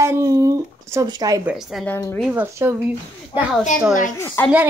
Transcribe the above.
10 subscribers, and then we will show you the house 10 tour. Likes. And then.